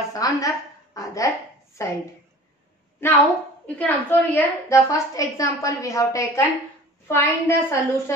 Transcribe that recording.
On the other side. Now you can observe here the first example we have taken, find the solution.